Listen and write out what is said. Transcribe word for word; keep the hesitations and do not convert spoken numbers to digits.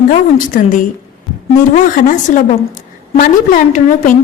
ఉంచుతుంది. నిర్వహణ సులభం. మనీ ప్లాంట్ను పెంచ.